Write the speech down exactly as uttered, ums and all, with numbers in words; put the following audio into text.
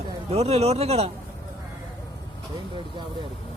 Lottery lottery കട.